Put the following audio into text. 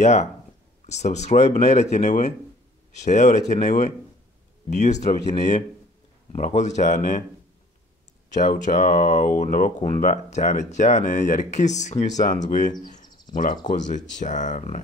Ya subscribe nayo irakenewe, share yawe irakenewe, byose turabikeneye. Murakoze cyane, ciao ciao, ndabakunda cyane cyane. Yari Kiss nk'ibisanzwe, murakoze cyane.